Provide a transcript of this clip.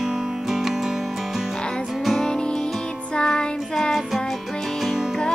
As many times as I blink.